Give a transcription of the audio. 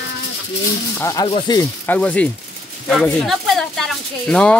Ah, algo así, algo así. Algo así. No puedo estar aunque... No.